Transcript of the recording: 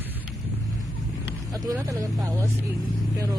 At wala talagang tao as in. Pero